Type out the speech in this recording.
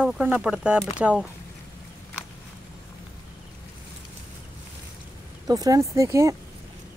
वो करना पड़ता है बचाओ। तो फ्रेंड्स देखें।